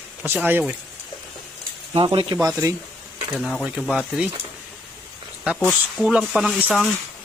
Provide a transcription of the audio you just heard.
Kasi ayaw eh. Nakakonect yung battery. Yan, nakakonect yung battery. Tapos kulang pa ng isang